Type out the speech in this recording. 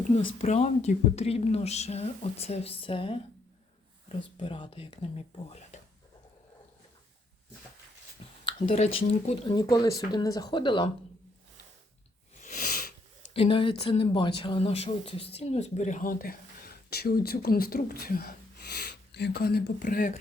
Насправді потрібно ще оце все розбирати, як на мій погляд. До речі, ніколи сюди не заходила. І навіть це не бачила, на що цю стіну зберігати, чи оцю конструкцію, яка не по проекту.